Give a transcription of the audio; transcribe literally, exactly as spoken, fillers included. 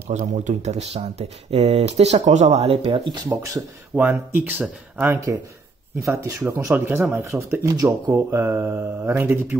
Cosa molto interessante. Eh, stessa cosa vale per Xbox One X, anche infatti sulla console di casa Microsoft il gioco eh, rende di più.